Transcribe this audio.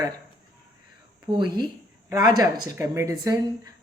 போய் ராஜா வச்சுருக்க மெடிசன்,